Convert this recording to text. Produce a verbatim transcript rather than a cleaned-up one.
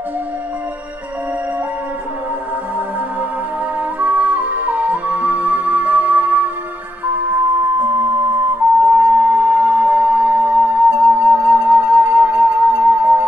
(no speech)